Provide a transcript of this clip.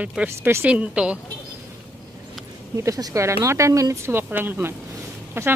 Presinto. Dito sa eskwela. Mga 10 minutes walk lang naman. Kasama